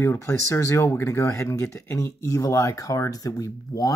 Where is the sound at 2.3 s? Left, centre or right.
Left.